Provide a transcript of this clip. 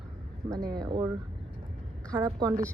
মানে ওর খারাপ কন্ডিশন।